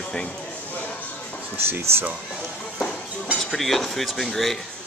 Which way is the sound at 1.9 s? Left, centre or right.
Right.